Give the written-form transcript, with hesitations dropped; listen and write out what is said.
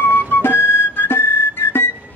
(no speech)